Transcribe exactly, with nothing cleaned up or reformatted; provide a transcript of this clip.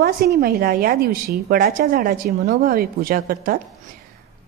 सुवासिनी महिला या दिवशी वडाच्या झाडाची मनोभावे पूजा करतात.